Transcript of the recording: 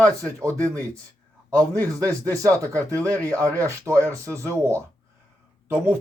Одиниць, а в них десь десяток артилерії, а решта РСЗО. Тому, в